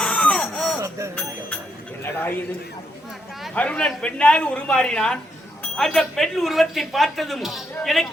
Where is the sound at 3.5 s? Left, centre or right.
Centre.